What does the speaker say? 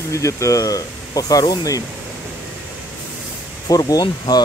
Выглядит похоронный фургон.